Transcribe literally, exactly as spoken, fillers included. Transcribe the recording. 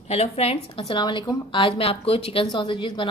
Hello friends, अस्सलाम वालेकुम। आज मैं आपको चिकन सॉसेजेस बना।